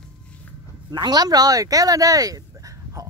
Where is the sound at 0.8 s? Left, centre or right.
Right.